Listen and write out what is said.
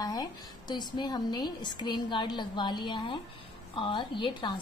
है, तो इसमें हमने स्क्रीन गार्ड लगवा लिया है और ये।